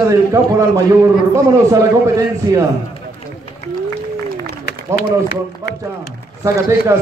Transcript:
Del caporal mayor. Vámonos a la competencia. Vámonos con marcha Zacatecas.